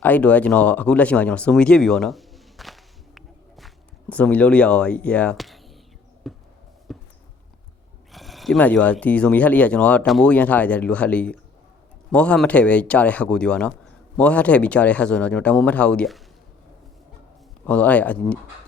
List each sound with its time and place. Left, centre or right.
0.0 s a sound: centre
4.1 s speech: centre
6.3 s basketball bounce: centre
6.9 s a sound: centre
8.1 s speech: centre
17.7 s speech: centre